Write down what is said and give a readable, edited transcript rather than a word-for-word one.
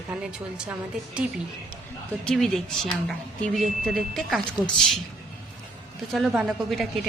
এখানে চলছে আমাদের টিভি, তো টিভি দেখছি আমরা, টিভি দেখতে দেখতে কাজ করছি। তো চলো বাঁধাকপিটা কেটে।